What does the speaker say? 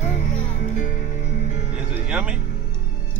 Is it yummy?